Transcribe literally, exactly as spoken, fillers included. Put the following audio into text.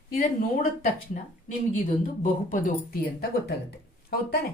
ಇದನ್ನು ನೋಡಿದ ತಕ್ಷಣ ನಿಮ್ಗೆ ಇದೊಂದು ಬಹುಪದೋಕ್ತಿ ಅಂತ ಗೊತ್ತಾಗುತ್ತೆ, ಹೌದ್ ತಾನೆ?